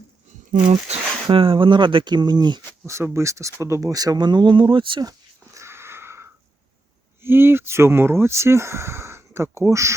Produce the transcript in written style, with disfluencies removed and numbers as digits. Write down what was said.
От, виноград, який мені особисто сподобався в минулому році. І в цьому році також.